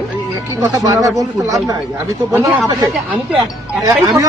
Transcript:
একই কথা বারবার বলতে তো লাভ নাই। আমি তো বললাম আপনাকে। আমি তো একটাই আমি।